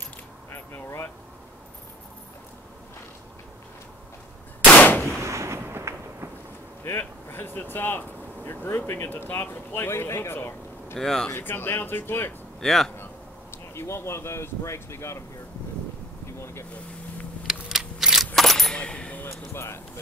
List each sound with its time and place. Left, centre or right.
0.5 s a sound: left
4.7 s gunshot: left
5.2 s artillery fire: right
7.0 s speech: left
11.0 s speech: centre
11.3 s speech: left
12.5 s speech: centre
12.9 s speech: left
16.3 s vehicle: left
17.5 s keys jangling: centre
18.8 s a sound: centre
19.2 s music: left